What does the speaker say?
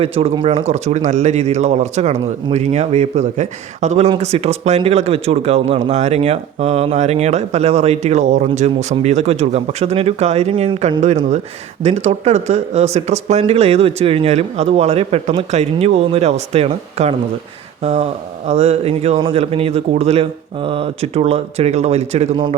വെച്ച് കൊടുക്കുമ്പോഴാണ് കുറച്ചുകൂടി നല്ല രീതിയിലുള്ള വളർച്ച കാണുന്നത്. മുരിങ്ങ, വേപ്പ് ഇതൊക്കെ. അതുപോലെ നമുക്ക് സിട്രസ് പ്ലാന്റുകളൊക്കെ വെച്ച് കൊടുക്കാവുന്നതാണ്. നാരങ്ങയുടെ പല വെറൈറ്റികൾ, ഓറഞ്ച്, മുസമ്പി ഇതൊക്കെ വെച്ച് കൊടുക്കാം. പക്ഷേ ഇതിനൊരു കാര്യം ഞാൻ കണ്ടുവരുന്നത്, ഇതിന്റെ തൊട്ടടുത്ത് സിട്രസ് പ്ലാന്റുകൾ ഏത് വെച്ച് കഴിഞ്ഞാലും അത് വളരെ പെട്ടെന്ന് കരിഞ്ഞു പോകുന്നൊരവസ്ഥയാണ് കാണുന്നത്. അത് എനിക്ക് തോന്നുന്നു ചിലപ്പോൾ ഇനി ഇത് കൂടുതൽ ചുറ്റുമുള്ള ചെടികളുടെ വലിച്ചെടുക്കുന്നതുകൊണ്ടാണ്.